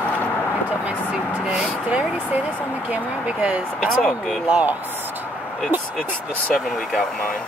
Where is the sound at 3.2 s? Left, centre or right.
Right.